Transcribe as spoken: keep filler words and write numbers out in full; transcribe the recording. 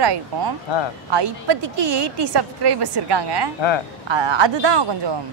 ஆயிருக்கும். இப்போதைக்கு eighty subscribers இருக்காங்க. அதுதான் கொஞ்சம்.